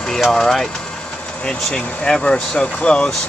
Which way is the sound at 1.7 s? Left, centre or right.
Centre.